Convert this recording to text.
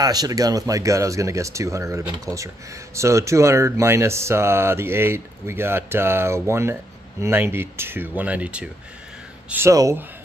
I should have gone with my gut. I was going to guess 200 would have been closer. So 200 minus the 8, we got 192. 192. So